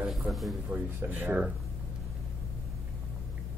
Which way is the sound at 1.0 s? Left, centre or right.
Right.